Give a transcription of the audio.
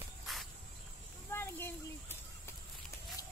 Game glitch.